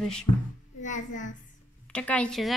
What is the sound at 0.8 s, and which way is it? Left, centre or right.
Speech, left.